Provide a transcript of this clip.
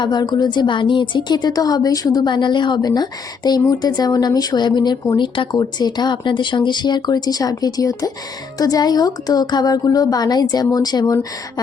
খাবারগুলো যে বানিয়েছি খেতে তো হবেই, শুধু বানালে হবে না। তো এই মুহূর্তে যেমন আমি সয়াবিনের পনিরটা করছি, এটা আপনাদের সঙ্গে শেয়ার করেছি শর্ট ভিডিওতে। তো যাই হোক, তো খাবারগুলো বানাই যেমন সেমন।